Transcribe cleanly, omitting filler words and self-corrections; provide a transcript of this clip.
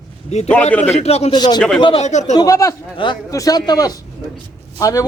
डोळा दिला तरी. टाकून त्याच्यावर. घ्या बाई. तू का बस, तू शांत बस. आम्ही.